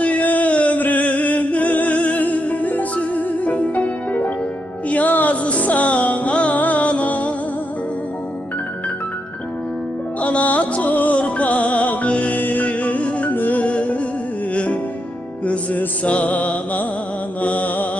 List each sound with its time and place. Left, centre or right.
0.0 s a sound: left
4.8 s music: left
10.2 s music: left